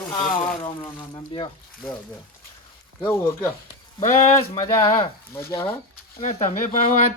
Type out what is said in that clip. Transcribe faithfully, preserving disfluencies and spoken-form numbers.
હા હા, રામ રામ રામ રામ, બેહો. બે બે કેવું હો કયો? બસ મજા હા. મજા હા. અને તમે પાહો આ.